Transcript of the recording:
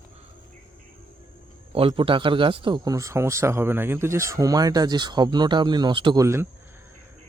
অল্প টাকার গাছ তো কোনো সমস্যা হবে না, কিন্তু যে সময়টা, যে স্বপ্নটা আপনি নষ্ট করলেন।